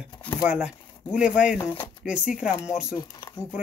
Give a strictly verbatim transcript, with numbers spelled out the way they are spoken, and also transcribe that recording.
Voilà. Vous le voyez, non? Le sucre en morceaux. Vous prenez.